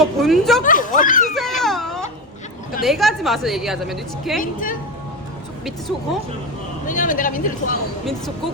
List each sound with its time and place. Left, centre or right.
0.0 s a woman's voice: centre
0.6 s speech: left
1.3 s baby cry: centre
2.8 s a woman's voice: centre
4.4 s speech: left
6.8 s speech: left